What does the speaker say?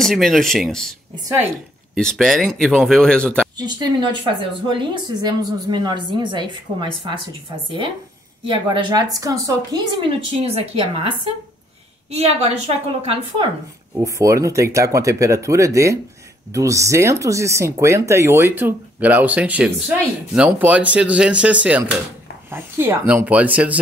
15 minutinhos. Isso aí. Esperem e vão ver o resultado. A gente terminou de fazer os rolinhos, fizemos uns menorzinhos aí, ficou mais fácil de fazer. E agora já descansou 15 minutinhos aqui a massa. E agora a gente vai colocar no forno. O forno tem que estar com a temperatura de 258 graus centígrados. Isso aí. Não pode ser 260. Tá aqui, ó. Não pode ser.